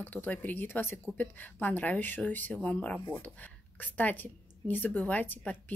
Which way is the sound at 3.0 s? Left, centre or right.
Left.